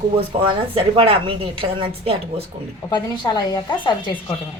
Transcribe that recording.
పోసుకోవాలని సరిపడా మీకు ఎట్లా నచ్చితే అటు పోసుకోండి. ఒక 10 నిమిషాలు అయ్యాక సర్వ్ చేసుకోవటమే.